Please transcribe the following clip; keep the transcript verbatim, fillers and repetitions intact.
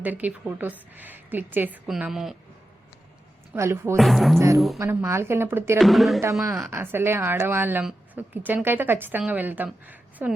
ఇద్దరికి photos click చేసుకున్నాము. వాళ్ళు ఫోజెస్ ఇచ్చారు. మనం మాల్కి వెళ్ళినప్పుడు తిరగకుండా ఉంటామా? అసలే ఆడవాళ్ళం. సో కిచెన్కి అయితే ఖచ్చితంగా వెళ్తాం. సో.